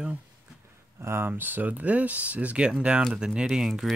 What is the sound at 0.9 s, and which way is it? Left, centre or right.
Speech, right.